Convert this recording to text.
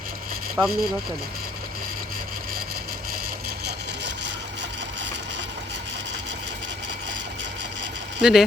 ปั๊มนี่รถกัน นี่เด้